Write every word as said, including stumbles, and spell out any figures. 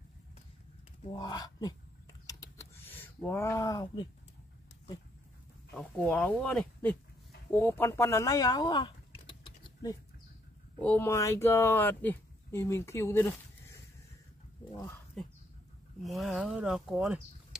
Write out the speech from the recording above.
Wow នេះ Wow នេះនេះអកោនេះនេះអូប៉ាន់ប៉ាន់អាណៃអោនេះ Oh my god នេះនេះមានខៀវទៀត Wow នេះមកដល់កនេះ។